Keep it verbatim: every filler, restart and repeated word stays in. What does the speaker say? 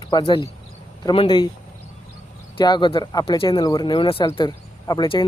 Pass झाली. तर मंडळी, त्या अगोदर आपल्या चॅनलवर नवीन असाल तर आपल्या चॅनल.